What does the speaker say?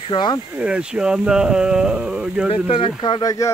Şu an. Evet, şu anda gördüğünüz gibi. Beklenen karda.